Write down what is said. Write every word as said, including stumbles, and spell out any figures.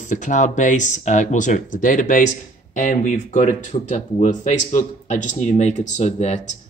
The cloud base, uh, well, sorry, the database, and we've got it hooked up with Facebook. I just need to make it so that